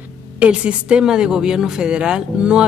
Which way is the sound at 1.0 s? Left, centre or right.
Centre.